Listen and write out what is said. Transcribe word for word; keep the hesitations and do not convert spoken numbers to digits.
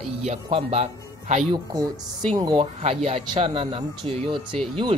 Ya kwamba hayuko single, hajaachana na mtu yoyote yule.